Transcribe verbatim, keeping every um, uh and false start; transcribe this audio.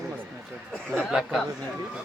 Black.